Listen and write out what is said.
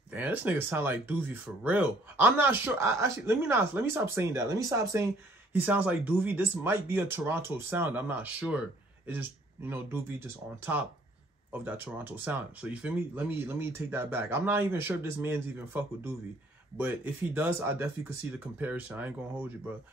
Damn, this nigga sound like Duvie for real. I'm not sure. Actually, let me stop saying that. Let me stop saying he sounds like Duvie. This might be a Toronto sound. I'm not sure. It's just, you know, Duvie just on top of that Toronto sound. So you feel me? Let me take that back. I'm not even sure if this man's even fuck with Duvie. But if he does, I definitely could see the comparison. I ain't gonna hold you, bro.